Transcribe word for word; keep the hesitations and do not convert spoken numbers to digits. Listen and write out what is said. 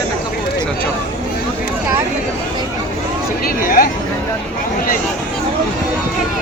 So.